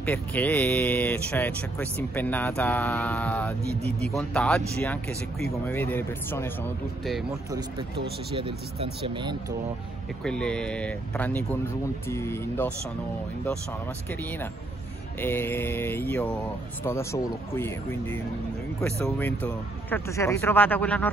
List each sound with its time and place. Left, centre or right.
0.0 s speech: centre
8.3 s speech: centre
10.2 s speech: centre
15.1 s speech: centre